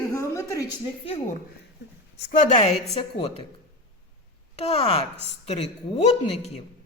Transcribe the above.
Геометричних фігур складається котик? Так, з трикутників.